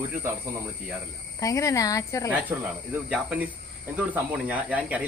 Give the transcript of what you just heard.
ഒരു തടസ്സവും നമ്മൾ ചെയ്യാറില്ല. ഭയങ്കര നാച്ചുറൽ. നാച്ചുറലാണ്. ഇത് ജാപ്പനീസ് എന്തോ ഒരു സംഭവമാണ്, എനിക്കറിയില്ല.